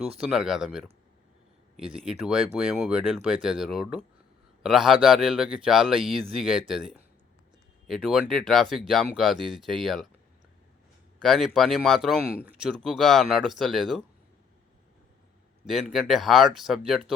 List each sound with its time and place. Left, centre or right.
0.2 s speech: centre
11.2 s speech: centre
15.6 s speech: centre